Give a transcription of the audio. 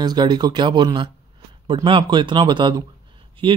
इस गाड़ी को क्या बोलना है, बट मैं आपको इतना बता दूं कि ये।